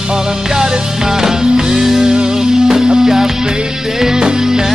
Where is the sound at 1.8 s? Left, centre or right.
Centre.